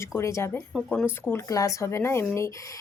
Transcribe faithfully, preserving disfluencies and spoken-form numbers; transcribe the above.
করে যাবে। কোনো স্কুল ক্লাস হবে না, এমনি।